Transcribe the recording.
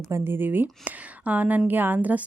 ಬಂದಿದ್ದೀವಿ. ನನಗೆ ಆಂಧ್ರ.